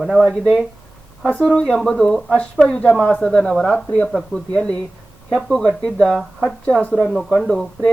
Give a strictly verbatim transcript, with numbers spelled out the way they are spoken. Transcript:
ಬಣ್ಣವಾಗಿದೆ. ಹಸುರು ಎಂಬುದು ಅಶ್ವಯುಜ ಮಾಸದ ನವರಾತ್ರಿಯ ಪ್ರಕೃತಿಯಲ್ಲಿ ಹೆಪ್ಪುಗಟ್ಟಿದ್ದ ಹಚ್ಚ ಹಸುರನ್ನು ಕಂಡು.